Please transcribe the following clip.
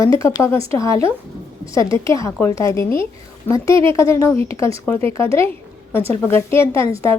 1 ಕಪ್ಪಾಗಷ್ಟು ಹಾಲು ಸದ್ಯಕ್ಕೆ ಹಾಕ್ಕೊಳ್ತಾ ಇದ್ದೀನಿ. ಮತ್ತೆ ಬೇಕಾದರೆ ನಾವು ಹಿಟ್ಟು ಕಲಿಸ್ಕೊಳ್ಬೇಕಾದ್ರೆ ಒಂದು ಸ್ವಲ್ಪ ಗಟ್ಟಿ ಅಂತ ಅನಿಸಿದಾಗ.